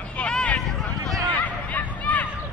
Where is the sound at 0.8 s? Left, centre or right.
Centre.